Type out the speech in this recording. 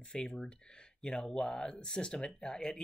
Favored, system at